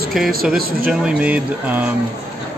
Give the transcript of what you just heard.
Case, so this was generally made.